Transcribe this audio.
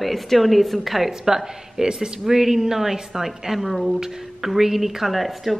It still needs some coats, but it's this really nice, like emerald greeny colour. It's still